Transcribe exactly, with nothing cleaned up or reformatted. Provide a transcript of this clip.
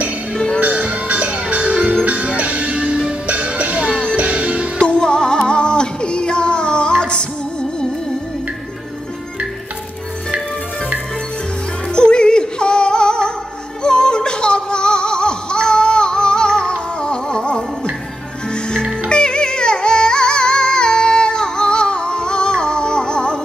大遐厝，为何阮行啊行，比的人？